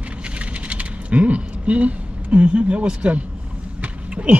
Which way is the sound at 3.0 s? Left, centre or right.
Right.